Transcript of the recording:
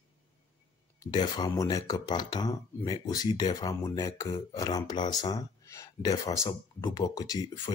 Des fois mu nekk partant, mais aussi des fois mu nekk remplaçant, des fois sax du bokk ci.